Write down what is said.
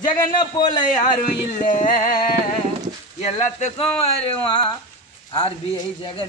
ஜெகனை போல யாரும் இல்ல, எல்லாத்துக்கும் வருவான் RBI Jagan.